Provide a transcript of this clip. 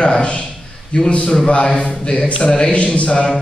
Crash, you will survive. The accelerations are